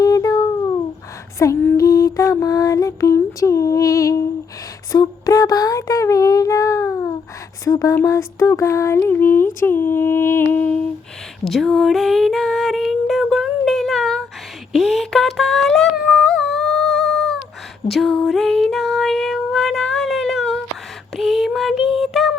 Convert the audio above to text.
ఏదో సంగీతమాలపించే సుప్రభాత వేళ శుభమస్తు గాలి వీచే, జోడైన రెండు గుండెల ఏకతాళము, జోరైన యవ్వనాలలో ప్రేమ గీతము.